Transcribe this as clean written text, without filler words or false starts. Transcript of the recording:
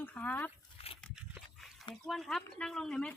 ครับ เด็กอ้วนครับ นั่งลงเดี๋ยวแม่